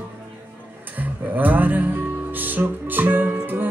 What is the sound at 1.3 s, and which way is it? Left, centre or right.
Music, right.